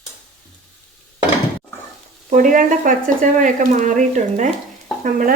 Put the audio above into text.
പൊടികളുടെ പച്ചച്ചവയൊക്കെ മാറിയിട്ടുണ്ട്. നമ്മൾ